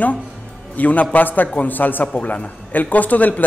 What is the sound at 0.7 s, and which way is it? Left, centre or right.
A man's voice, left.